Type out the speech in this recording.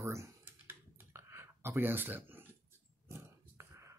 Up against it.